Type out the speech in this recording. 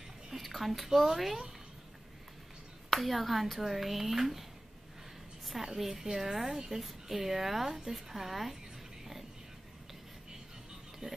Contouring. Do your contouring. Start with here, this area, this part, and do